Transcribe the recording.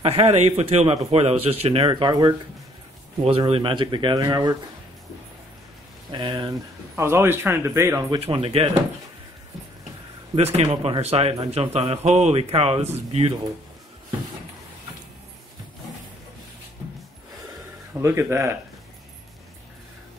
I had an 8-foot table mat before that was just generic artwork. It wasn't really Magic the Gathering artwork. And I was always trying to debate on which one to get. This came up on her site and I jumped on it. Holy cow, this is beautiful. Look at that.